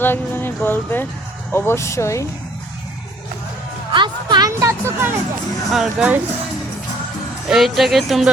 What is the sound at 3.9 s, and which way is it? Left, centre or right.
Speech, right.